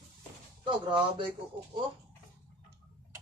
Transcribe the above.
Ito, grabe ko. Oh.